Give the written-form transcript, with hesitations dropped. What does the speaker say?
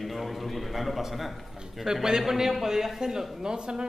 No se ocurre nada, no pasa nada. La cuestión es que Pues puede poner o podéis hacerlo, no solo.